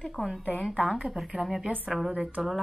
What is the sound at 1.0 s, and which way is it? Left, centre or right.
Speech, centre.